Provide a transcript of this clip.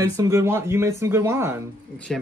Made some good wine. You made some good wine.